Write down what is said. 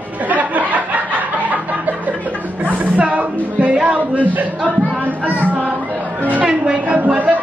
Someday I wish upon a star and wake up with a